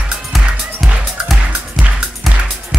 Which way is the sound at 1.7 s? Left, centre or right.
Right.